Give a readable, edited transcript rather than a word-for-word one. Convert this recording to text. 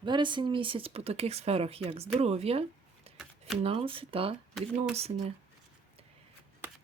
Вересень місяць по таких сферах, як здоров'я, фінанси та відносини.